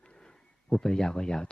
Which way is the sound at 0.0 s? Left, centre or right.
Centre.